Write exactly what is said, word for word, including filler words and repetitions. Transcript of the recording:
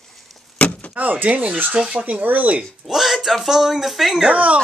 Oh, Damien, you're still fucking early. What? I'm following the finger. No!